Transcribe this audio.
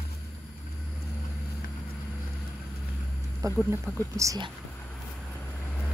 Pagod na pagod na siya.